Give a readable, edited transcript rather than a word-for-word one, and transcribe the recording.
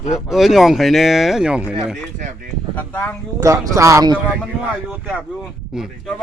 เออ ย่องให้แน่ ย่องให้แน่ แซ่บดี แซ่บดี กะซ่างอยู่ กะซ่าง แต่ว่ามันนัวอยู่ แซ่บอยู่